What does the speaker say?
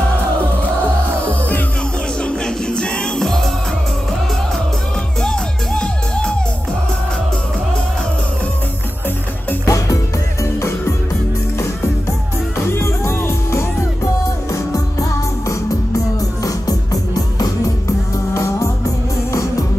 Venga boys are back in town.